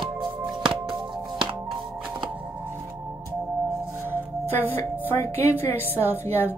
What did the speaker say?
Forgive yourself. You have